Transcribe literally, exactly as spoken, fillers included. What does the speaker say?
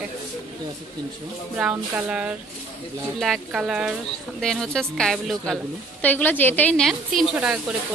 Brown colour, black colour, then হচ্ছে sky blue colour. তো এগুলো যেটাই নেন তিনশো টাকা করে।